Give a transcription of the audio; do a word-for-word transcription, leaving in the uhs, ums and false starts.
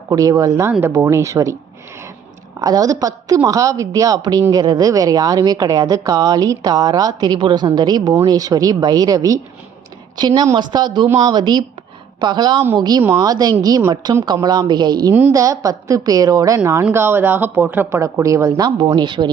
கூடியவள் தான் இந்த புவனேஸ்வரி. அதாவது பத்து மகாவித்யா அப்படிங்கிறது வேறு யாருமே கிடையாது. காளி, தாரா, திரிபுர சுந்தரி, புவனேஸ்வரி, பைரவி, சின்னமஸ்தா, தூமாவதி, பகலாமுகி, மாதங்கி மற்றும் கமலாம்பிகை. இந்த பத்து பேரோட நான்காவதாக போற்றப்படக்கூடியவள் தான் புவனேஸ்வரி.